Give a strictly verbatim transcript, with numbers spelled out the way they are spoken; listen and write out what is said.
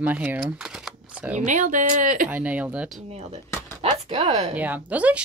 My hair. So you nailed it. I nailed it. You nailed it. That's good. Yeah, those actually.